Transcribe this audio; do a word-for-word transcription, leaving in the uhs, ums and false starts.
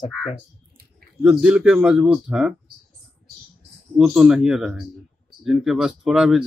सकते हैं? जो दिल के मजबूत हैं वो तो नहीं रहेंगे, जिनके पास थोड़ा भी।